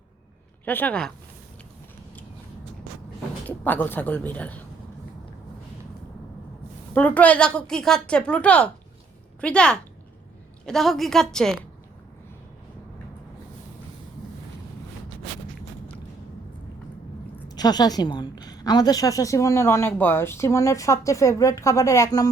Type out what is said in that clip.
শশা খা। কি পাগল ছাগল বিড়াল। প্লুটো, এ দেখো কি খাচ্ছে। প্লুটো, ফ্রিদা, এ দেখো কি খাচ্ছে। শশা সিমন, আমাদের শশা সিমনের অনেক বয়স। সিমনের সবচেয়ে ফেভারিট খাবারের এক নম্বর।